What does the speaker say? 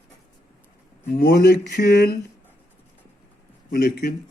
Molekül.